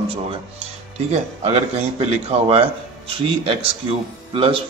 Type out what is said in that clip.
हो गए, ठीक है। अगर कहीं पे लिखा हुआ है 3x³ plus